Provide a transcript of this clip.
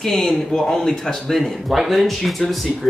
Skin will only touch linen. White linen sheets are the secret.